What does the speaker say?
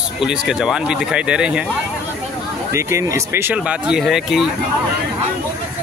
Police के जवान भी दिखाई दे रहे हैं। लेकिन स्पेशल बात यह है कि।